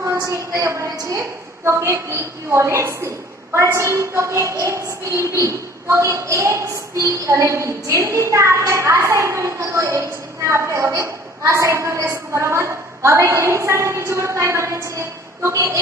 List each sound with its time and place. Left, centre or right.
0.0 s a woman's voice: right
1.7 s a woman's voice: right